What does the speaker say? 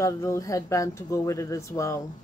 Got a little headband to go with it as well.